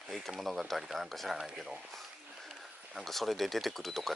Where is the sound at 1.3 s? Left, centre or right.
Centre.